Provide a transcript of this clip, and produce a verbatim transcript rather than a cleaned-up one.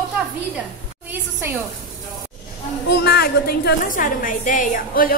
Outra vida. Isso, senhor. O mago, tentando achar uma ideia, olhou.